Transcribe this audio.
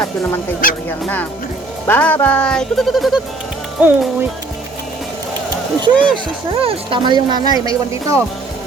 At yun naman kay Goryang na. Bye-bye! Tututututut. Uy! Jesus, Jesus! Tama na yung nanay, maiwan dito.